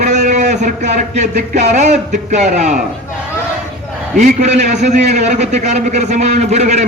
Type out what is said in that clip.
ಸರ್ಕಾರಕ್ಕೆ ಧಿಕ್ಕಾರ, ಧಿಕ್ಕಾರ. ಈ ಕೂಡಲೇ ವಸತಿ ಹೊರಗುತ್ತಿಗೆ ಕಾರ್ಮಿಕರ ಸಂಬಳವನ್ನು ಬಿಡುಗಡೆ.